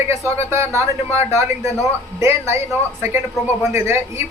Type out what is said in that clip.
ಸ್ವಾಗತ. ನಾನು ನಿಮ್ಮ ಡಾರ್ಲಿಂಗ್ ಧನು. Day 9 second promo ಬಂದಿದೆ. ಈ.